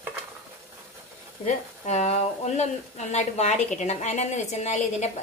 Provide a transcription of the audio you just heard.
ഇത് ഒന്ന് നന്നായിട്ട് വാടി കിട്ടണം. അതിനെന്ന് വെച്ചെന്നാൽ ഇതിന്റെ